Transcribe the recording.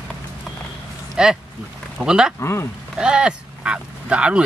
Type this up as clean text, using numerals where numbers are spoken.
এ খোকনদা, দারুণ।